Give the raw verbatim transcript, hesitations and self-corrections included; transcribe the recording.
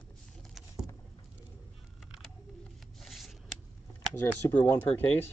Is there a super one per case?